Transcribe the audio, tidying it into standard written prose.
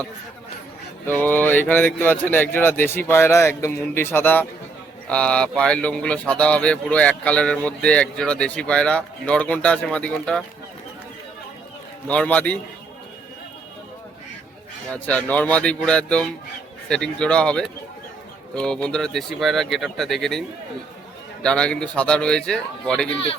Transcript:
তো এখানে দেখতে পাচ্ছেন একজোড়া দেশি পায়রা, একদম মুন্ডি সাদা, পায়ের লোমগুলো সাদা হবে, পুরো এক কালারের মধ্যে একজোড়া দেশি পায়রা। নর কোনটা আছে, মাদি কোনটা? নর মাদি। আচ্ছা, নর মাদি পুরো একদম সেটিং জোড়া হবে। তো বন্ধুরা, দেশি পায়রা গেট আপটা দেখে নিন। ডানা কিন্তু সাদা রয়েছে, বডি কিন্তু।